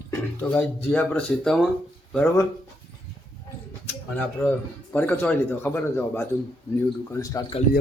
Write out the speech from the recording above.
તો ગાઈસ, જે આપણે સીતામાં બરાબર અને આપણે પરકચોઈ લીધો, ખબર જ, બાજુ ન્યૂ દુકાન સ્ટાર્ટ કરી લીધી.